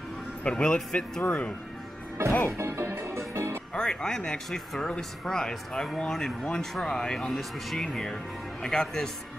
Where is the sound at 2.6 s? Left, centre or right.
Right.